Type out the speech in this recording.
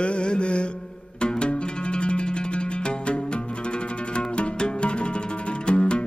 لا.